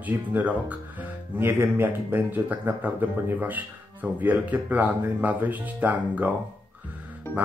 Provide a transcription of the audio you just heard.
Dziwny rok. Nie wiem, jaki będzie tak naprawdę, ponieważ są wielkie plany. Ma wyjść tango. Ma